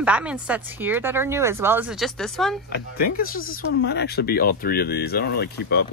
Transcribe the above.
Batman sets here that are new as well. Is it just this one? I think it's just this one. It might actually be all three of these. I don't really keep up